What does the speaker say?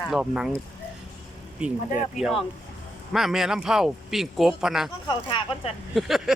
รอบหนัง ปิ้ง มาเด้ แดดเดียว อพี่น้อง มาแม่ลำเผาปิ้งกบพะนะ ต้องเขาทาก่อนจัน